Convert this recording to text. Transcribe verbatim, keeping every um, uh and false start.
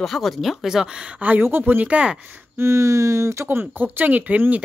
하거든요. 그래서 아, 요거 보니까 음, 조금 걱정이 됩니다.